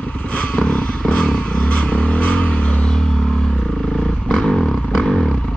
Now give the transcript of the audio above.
(no speech)